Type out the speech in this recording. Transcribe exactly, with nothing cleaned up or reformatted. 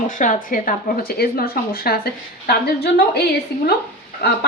সমস্যা আছে, তারপর হচ্ছে এজমার সমস্যা আছে, তাদের জন্য এই এসিগুলো।